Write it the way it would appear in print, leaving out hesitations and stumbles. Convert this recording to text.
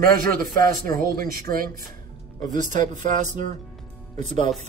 Measure the fastener holding strength of this type of fastener. It's about